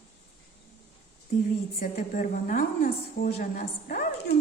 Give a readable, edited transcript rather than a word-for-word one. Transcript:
Дивіться, тепер вона у нас схожа на справжню.